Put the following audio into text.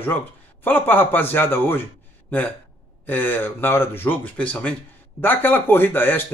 Jogos. Fala pra rapaziada hoje, né? Na hora do jogo, especialmente, dá aquela corrida extra.